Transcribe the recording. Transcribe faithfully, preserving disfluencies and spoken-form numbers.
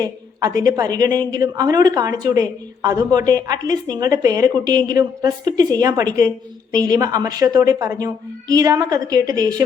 അതിന്റെ പരിഗണനയെങ്കിലും അവനോട് കാണിച്ചൂടെ? അതും പോട്ടെ, അറ്റ്ലീസ്റ്റ് നിങ്ങളുടെ പേരക്കുട്ടിയെങ്കിലും റെസ്പെക്ട് ചെയ്യാൻ പഠിക്ക്, നീലിമ അമർഷത്തോടെ പറഞ്ഞു. ഗീതാമ്മക്ക് അത് കേട്ട് ദേഷ്യം.